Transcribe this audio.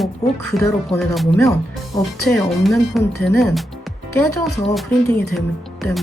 먹고 그대로 보내다 보면 업체에 없는 폰트는 깨져서 프린팅이 되기 때문에.